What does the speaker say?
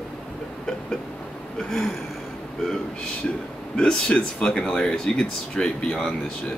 Oh shit. This shit's fucking hilarious. You could straight beyond this shit.